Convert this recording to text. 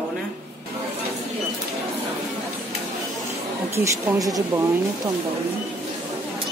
Né? Aqui esponja de banho também.